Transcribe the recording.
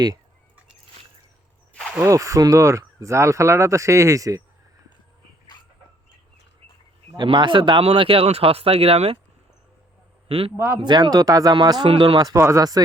ও সুন্দর জাল ফেলাটা তো সেই হয়েছে। মাছের দামও নাকি এখন সস্তা গ্রামে। জ্যান্ত তাজা মাছ, সুন্দর মাছ পাওয়া যাচ্ছে।